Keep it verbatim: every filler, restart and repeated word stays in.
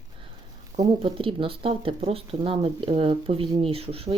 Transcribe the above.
Кому потрібно, ставте просто на повільнішу швидкість.